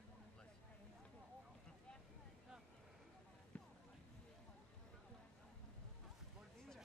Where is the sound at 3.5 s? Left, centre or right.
Left.